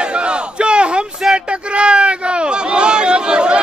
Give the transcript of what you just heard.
जो हमसे टकराएगा।